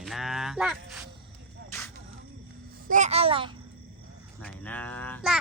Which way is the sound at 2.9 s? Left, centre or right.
Right.